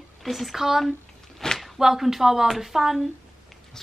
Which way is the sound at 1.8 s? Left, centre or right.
Centre.